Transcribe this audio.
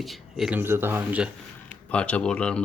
Elimizde daha önce parça borularımız.